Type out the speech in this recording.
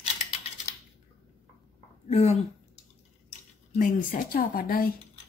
Đường mình sẽ cho vào đây.